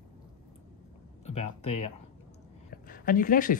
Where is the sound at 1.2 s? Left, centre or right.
Centre.